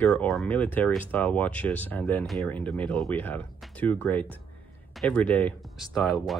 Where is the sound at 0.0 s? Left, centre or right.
Centre.